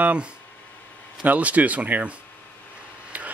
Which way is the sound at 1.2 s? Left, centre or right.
Right.